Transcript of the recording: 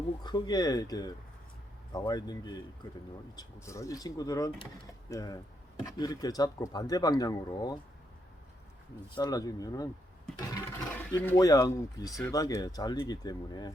너무 크게 이렇게 나와 있는 게 있거든요. 이 친구들은 이렇게 잡고 반대 방향으로 잘라주면은 잎 모양 비슷하게 잘리기 때문에.